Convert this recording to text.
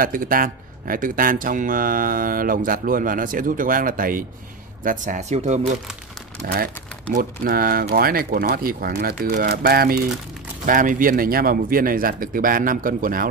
Tự tan. Đấy, tự tan trong lồng giặt luôn và nó sẽ giúp cho các bác là tẩy giặt xả siêu thơm luôn. Đấy, một gói này của nó thì khoảng là từ 30 viên này nha, và một viên này giặt được từ 3 đến 5 cân quần áo.